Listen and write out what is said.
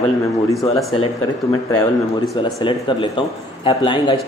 Memories वाला select करें, तो मैं ट्रैवल मेमोरीज वाला सेलेक्ट कर लेता हूँ। अप्लाइंग।